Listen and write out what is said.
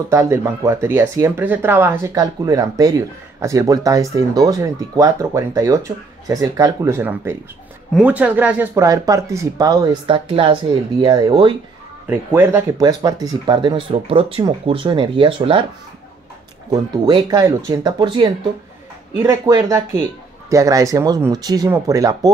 Total del banco de batería. Siempre se trabaja ese cálculo en amperios, así el voltaje esté en 12, 24, 48, se hace el cálculo en amperios. Muchas gracias por haber participado de esta clase del día de hoy. Recuerda que puedes participar de nuestro próximo curso de energía solar con tu beca del 80% y recuerda que te agradecemos muchísimo por el apoyo.